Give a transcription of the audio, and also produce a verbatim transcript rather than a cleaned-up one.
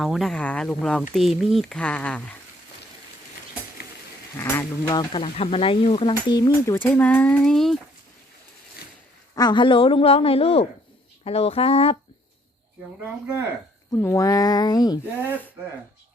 เอานะคะ ลุงรองตีมีดค่ะ อ่าลุงรองกำลังทำอะไรอยู่กำลังตีมีดอยู่ใช่ไหม อ้าวฮัลโหลลุงรองหน่อยลูก ฮัลโหลครับ เสียงดังแน่ คุณไว้ เจ็ดแน่